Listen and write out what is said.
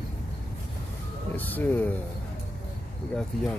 Yes, sir. We got the young.